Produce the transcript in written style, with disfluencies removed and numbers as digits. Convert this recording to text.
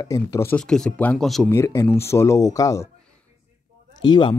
En trozos que se puedan consumir en un solo bocado. Y vamos.